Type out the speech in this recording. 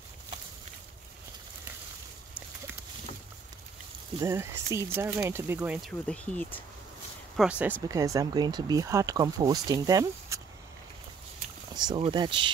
The seeds are going to be going through the heat process because I'm going to be hot composting them. So that